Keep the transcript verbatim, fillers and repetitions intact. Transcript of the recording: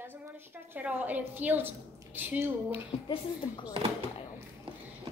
Doesn't want to stretch at all, and it feels too. This is the gray pile.